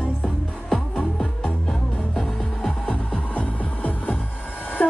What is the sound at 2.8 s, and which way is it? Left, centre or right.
Music, left.